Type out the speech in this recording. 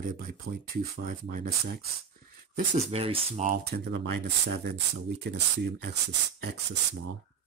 By 0.25 minus x. This is very small, 10 to the minus 7, so we can assume x is small.